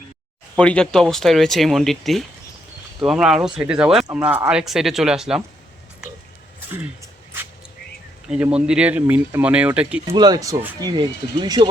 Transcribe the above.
পরিত্যক্ত অবস্থায় রয়েছে এই মন্দিরটি। তো আমরা আরও সাইডে যাবো, আমরা আরেক সাইডে চলে আসলাম। এই যে মন্দিরের মানে ওটা কি গুলা দেখছো কি হয়ে গেছে, 200।